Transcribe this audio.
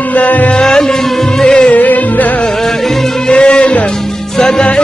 الليالي الليلة الليلة صدق.